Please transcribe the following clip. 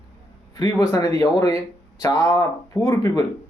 Free bus అనేది ఎవరు చాలా పూర్ పీపుల్.